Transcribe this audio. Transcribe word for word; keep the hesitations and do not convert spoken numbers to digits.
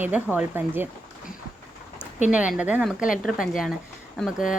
ഇത് whole punch. പിന്നെ വേണ്ടത് നമുക്ക് ലെറ്റർ പഞ്ചാണ്. നമുക്ക്.